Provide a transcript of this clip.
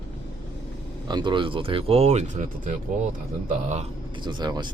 안드로이드도 되고 인터넷도 되고 다 된다. 기존 사용하시.